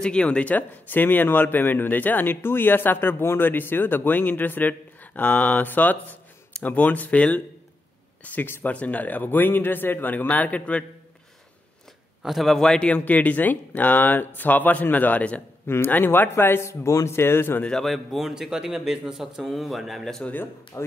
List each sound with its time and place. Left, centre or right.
0.0 s speech: centre
12.2 s speech: centre
15.6 s speech: left
17.6 s a man's voice: centre
20.7 s speech: left